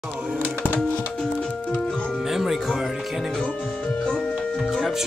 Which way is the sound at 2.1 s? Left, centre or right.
Centre.